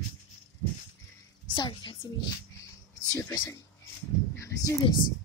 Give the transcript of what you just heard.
Sorry, you can't see me. It's super sunny. Now let's do this.